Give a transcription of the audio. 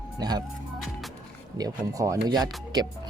นะครับ เดี๋ยวผมขออนุญาตเก็บ